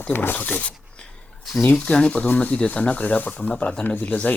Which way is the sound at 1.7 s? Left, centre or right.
Centre.